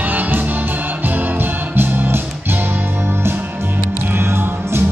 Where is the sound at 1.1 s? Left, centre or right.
Right.